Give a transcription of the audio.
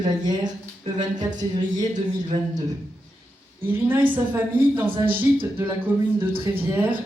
La guerre le 24 février 2022. Irina et sa famille, dans un gîte de la commune de Trévières,